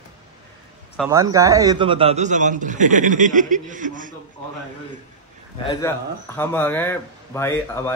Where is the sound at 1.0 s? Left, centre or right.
Centre.